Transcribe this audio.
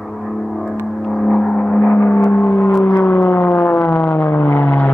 (no speech)